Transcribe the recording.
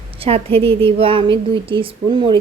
সাথে দিয়ে দিব আমি 2 স্পুন মরিচ।